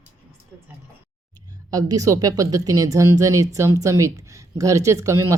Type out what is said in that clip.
मस्त झाले. अगदी सोप्या पद्धतीने झणझणीत चमचमीत घरचेच कमी.